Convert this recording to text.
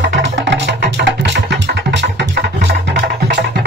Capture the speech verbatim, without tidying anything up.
(no speech)